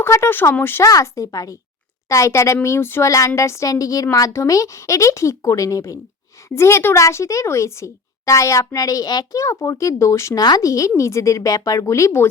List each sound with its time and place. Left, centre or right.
0.0 s speech: left
1.0 s a woman's voice: left
6.5 s a woman's voice: left
10.4 s a woman's voice: left